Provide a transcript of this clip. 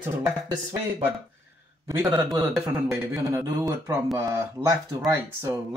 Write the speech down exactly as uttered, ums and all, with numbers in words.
To left this way, but we're gonna do it a different way. We're gonna do it from uh, left to right. So.